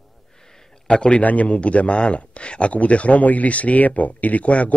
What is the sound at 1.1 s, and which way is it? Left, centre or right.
Speech, left.